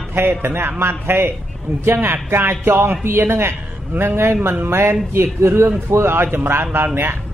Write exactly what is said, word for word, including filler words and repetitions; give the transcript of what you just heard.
ថេតនមត្ថេអញ្ចឹងអាការចងពៀហ្នឹងហ្នឹងឯងមិនមែនជារឿងធ្វើឲ្យចម្រើនដល់អ្នក។